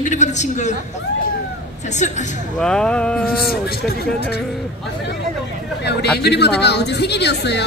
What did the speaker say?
앵그리버드 친구. 자, 술. 와, 어디까지 가냐. 야, 우리 앵그리버드가 어제 생일이었어요.